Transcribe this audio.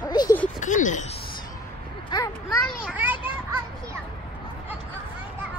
Goodness. Mommy, I got on here.